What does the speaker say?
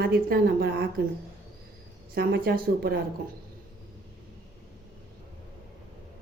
மாதிரி தான் நம்ம ஆக்கணும். சமைச்சா சூப்பராக இருக்கும்.